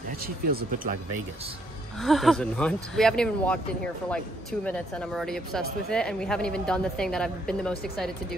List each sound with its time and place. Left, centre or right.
0.5 s speech: right
2.0 s speech: centre